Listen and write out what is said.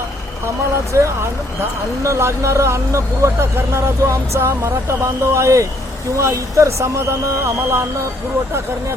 आम्हाला जे अन्न लागणारं अन्न पुरवठा करणारा जो आमचा मराठा बांधव आहे किंवा इतर समाजानं आम्हाला अन्न पुरवठा करण्यात.